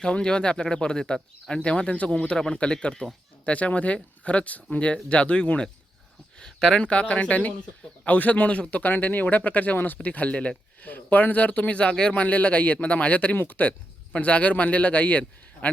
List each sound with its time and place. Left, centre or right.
0.0 s speech: centre
3.4 s speech: left
6.8 s speech: left
13.3 s speech: left